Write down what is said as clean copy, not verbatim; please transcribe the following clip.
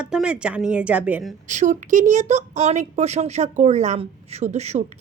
মাধ্যমে জানিয়ে যাবেন। শুটকি নিয়ে তো অনেক প্রশংসা করলাম, শুধু শুটকি।